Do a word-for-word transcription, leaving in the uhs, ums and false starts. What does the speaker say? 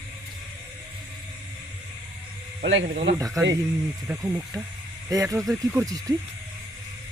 বলে এখানে পুরো ঢাকা দিয়ে নিয়েছে, দেখো মুখটা। এই এত তাড়াতাড়ি কি করছিস তুই?